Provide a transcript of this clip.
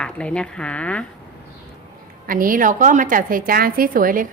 าทเลยนะคะ อันนี้เราก็มาจัดใส่จานที่สวยเลย